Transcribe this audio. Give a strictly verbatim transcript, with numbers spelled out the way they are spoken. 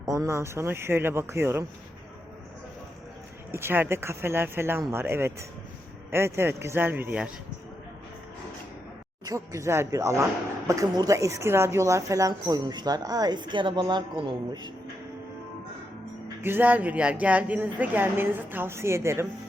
Ondan sonra şöyle bakıyorum. İçeride kafeler falan var. Evet. Evet evet, güzel bir yer. Çok güzel bir alan. Bakın, burada eski radyolar falan koymuşlar. Aa, eski arabalar konulmuş. Güzel bir yer. Geldiğinizde gelmenizi tavsiye ederim.